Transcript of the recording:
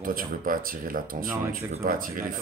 Toi, tu veux pas attirer l'attention, tu veux pas attirer les